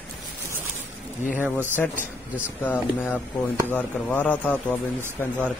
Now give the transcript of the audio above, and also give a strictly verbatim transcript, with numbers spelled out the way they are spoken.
ये है वो सेट जिसका मैं आपको इंतज़ार करवा रहा था, तो अब इसका इंतज़ार।